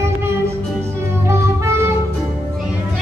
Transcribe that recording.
Boots, suit of red.